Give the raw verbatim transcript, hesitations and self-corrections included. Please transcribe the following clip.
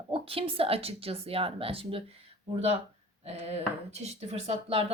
O kimse açıkçası yani ben şimdi burada e, çeşitli fırsatlardan